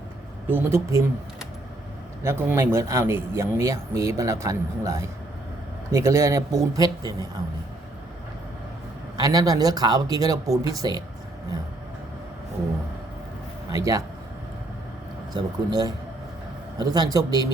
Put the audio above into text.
ดูมันทุกพิมพ์ แล้วก็ไม่เหมือนอ้าวนี่อย่างเนี้ยมีบรรทันทั้งหลาย นี่ก็เรียกเนี่ยปูนเพชรเนี่ยเอานี่ อันนั้นว่าเนื้อขาวเมื่อกี้ก็เรียกปูนพิเศษ โอ้ หายาก สำหรับคุณเลย ขอทุกท่านโชคดี.